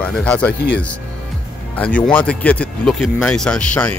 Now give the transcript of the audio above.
And it has a haze, and you want to get it looking nice and shine.